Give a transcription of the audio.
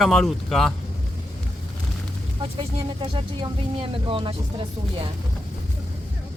Malutka. Chodź, weźmiemy te rzeczy i ją wyjmiemy, bo ona się stresuje.